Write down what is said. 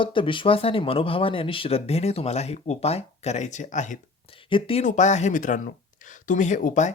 फक्त विश्वासाने, मनोभावाने आणि श्रद्धेने तुम्हाला हे उपाय करायचे आहेत. हे 3 उपाय आहे मित्रांनो. तुम्ही हे उपाय